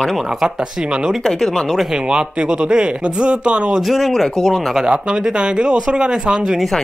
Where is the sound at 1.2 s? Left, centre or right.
Centre.